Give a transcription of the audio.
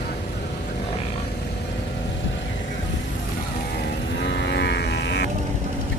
(no speech)